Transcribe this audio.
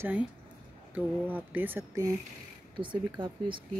चाहें तो वो आप दे सकते हैं, तो उससे भी काफ़ी उसकी।